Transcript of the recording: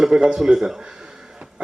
போய் கதை சொல்லியிருக்கேன்.